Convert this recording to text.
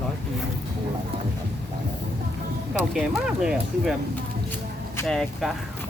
100 ปี เก่าแก่มากเลยอ่ะ คือแบบ แต่กะ